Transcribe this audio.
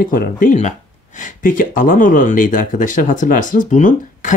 Oranı değil mi? Peki alan oranı neydi arkadaşlar? Hatırlarsınız bunun